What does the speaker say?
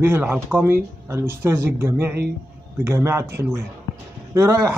به العلقمي الأستاذ الجامعي بجامعة حلوان. إيه رأي؟